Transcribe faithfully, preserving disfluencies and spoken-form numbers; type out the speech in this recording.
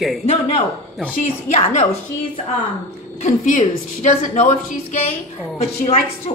Gay. No, no. No. She's, yeah, no, she's um confused. She doesn't know if she's gay, Oh. but she likes to.